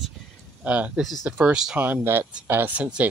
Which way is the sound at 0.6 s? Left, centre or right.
Centre.